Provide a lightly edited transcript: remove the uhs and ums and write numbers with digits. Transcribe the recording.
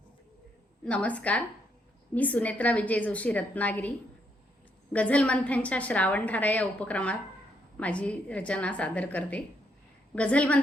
नमस्कार, मी सुनेत्रा विजय जोशी, रत्नागिरी. गझल मंथनच्या श्रावणधारा या उपक्रमात माझी रचना सादर करते. गझल.